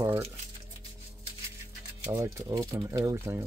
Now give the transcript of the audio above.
Part, I like to open everything.